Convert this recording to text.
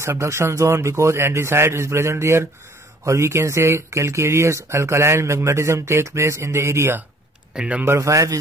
Subduction zone because andesite is present there, or we can say calcareous alkaline magmatism takes place in the area. And number 5 is